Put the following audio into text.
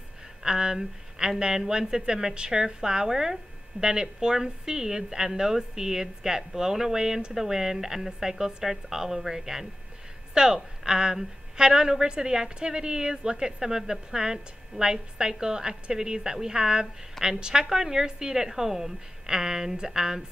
And then once it's a mature flower, then it forms seeds, and those seeds get blown away into the wind, and the cycle starts all over again. So head on over to the activities, look at some of the plant life cycle activities that we have, and check on your seed at home and